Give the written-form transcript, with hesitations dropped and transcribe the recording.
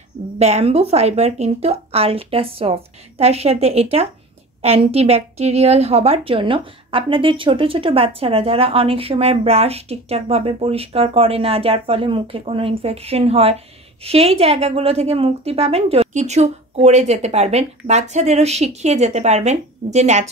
Bamboo fibre কিন্তু ultra soft, তার সাথে এটা অ্যান্টিব্যাকটেরিয়াল হবার জন্য আপনাদের ছোট ছোট বাচ্চারা যারা অনেক সময় ব্রাশ ঠিকঠাকভাবে পরিষ্কার করে না, যার ফলে মুখে কোনো ইনফেকশন হয়, সেই জায়গাগুলো থেকে মুক্তি পাবেন, কিছু করে যেতে পারবেন, বাচ্চাদেরও শিখিয়ে যেতে পারবেন যে।